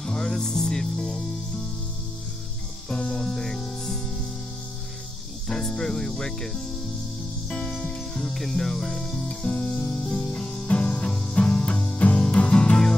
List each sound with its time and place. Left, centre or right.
0.0 s music: centre
2.9 s music: left
5.5 s speech: centre
7.4 s music: left
8.2 s speech: centre
9.5 s music: left
10.3 s music: left